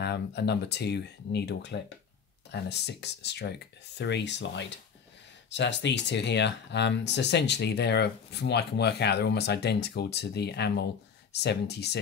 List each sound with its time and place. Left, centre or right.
0.0 s speech: left